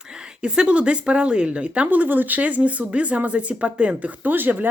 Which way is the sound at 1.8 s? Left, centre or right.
Right.